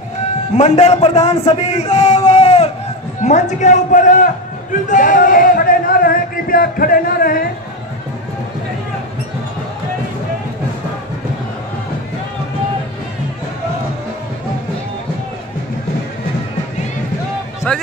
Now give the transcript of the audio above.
मंडल प्रधान सभी मंच के ऊपर ज्यादा लोग खड़े ना रहें, कृपया खड़े ना रहें।